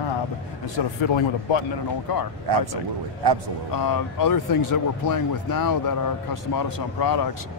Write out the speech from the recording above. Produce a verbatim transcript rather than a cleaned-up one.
Instead of fiddling with a button in an old car. Absolutely, absolutely. Uh, other things that we're playing with now that are Custom Auto Sound products.